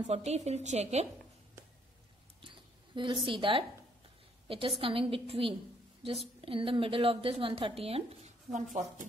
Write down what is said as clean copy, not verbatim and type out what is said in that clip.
140. If we'll check it, we will see that it is coming between, just in the middle of this 130 and 140.